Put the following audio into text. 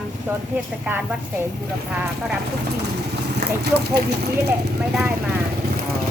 ตอนเทศกาลวัดแสงบุรพาก็รำทุกปี แต่ช่วงโควิดนี้แหละไม่ได้มา อ๋อ